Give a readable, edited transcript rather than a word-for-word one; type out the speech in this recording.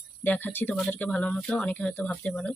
দেখাচ্ছি তোমাদেরকে ভালো মতো, অনেকে হয়তো ভাবতে পারো।